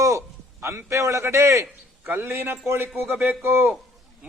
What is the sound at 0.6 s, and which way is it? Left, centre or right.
A man's voice, right.